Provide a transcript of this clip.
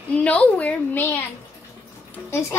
Nowhere Man. This